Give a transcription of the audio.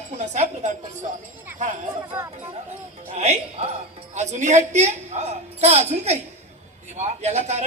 कुणाचा प्रदान करतो. हा, काय अजूनही हट्टी आहे का अजून काही? याला कारण.